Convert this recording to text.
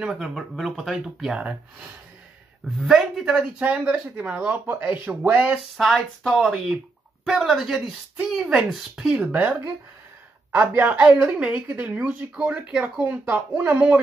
Che ve lo potrei doppiare. 23 dicembre, settimana dopo, esce West Side Story per la regia di Steven Spielberg. È il remake del musical che racconta un amore.